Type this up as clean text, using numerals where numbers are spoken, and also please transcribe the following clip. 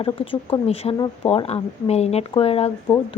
আরও কিছুক্ষণ মেশানোর পর ম্যারিনেট করে রাখবো।